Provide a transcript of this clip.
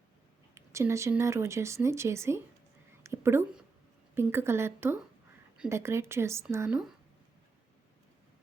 చిన్న చిన్న రోజెస్ని చేసి ఇప్పుడు పింక్ కలర్తో డెకరేట్ చేస్తున్నాను.